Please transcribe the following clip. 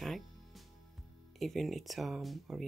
Even it's.